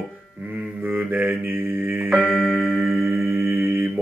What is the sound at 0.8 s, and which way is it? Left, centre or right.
Mantra, right.